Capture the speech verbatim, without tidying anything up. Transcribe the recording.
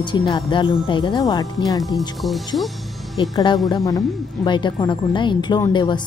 చిన్న అద్దాలు ఉంటాయి కదా, వాటిని అంటించుకోవచ్చు. ఎక్కడా కూడా మనం బయట కొనకుండా ఇంట్లో ఉండే వస్తువు.